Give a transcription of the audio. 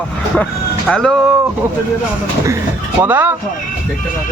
Hello পদা।